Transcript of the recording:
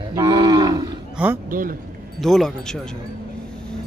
हाँ, 2 लाख। 2 लाख, अच्छा।